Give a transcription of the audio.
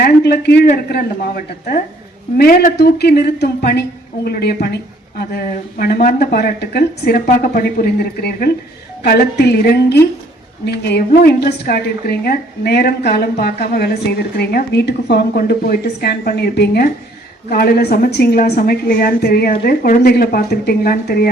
ரேங்க்ல கீழே இருக்கிற அந்த மாவட்டத்தை மேலே தூக்கி நிறுத்தும் பணி உங்களுடைய பணி. அது மனமார்ந்த பாராட்டுக்கள். சிறப்பாக பணிபுரிந்திருக்கிறீர்கள். களத்தில் இறங்கி நீங்க எவ்வளோ இன்ட்ரெஸ்ட் காட்டியிருக்கிறீங்க. நேரம் காலம் பார்க்காம வேலை செய்திருக்கிறீங்க. வீட்டுக்கு ஃபார்ம் கொண்டு போயிட்டு ஸ்கேன் பண்ணியிருப்பீங்க. காலையில் சமைச்சிங்களா சமைக்கலையான்னு தெரியாது, குழந்தைகளை பார்த்துக்கிட்டீங்களான்னு தெரியாது.